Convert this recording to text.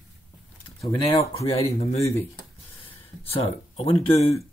So we're now creating the movie. So I want to do